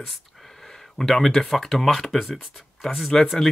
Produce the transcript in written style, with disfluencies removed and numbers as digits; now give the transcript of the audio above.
Ist und damit de facto Macht besitzt. Das ist letztendlich